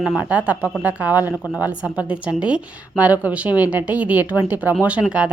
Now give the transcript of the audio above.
అన్నమాట. తప్పకుండా కావాలనుకున్న వాళ్ళు సంప్రదించండి. మరొక విషయం ఏంటంటే ఇది ఎటువంటి ప్రమోషన్ కాదు.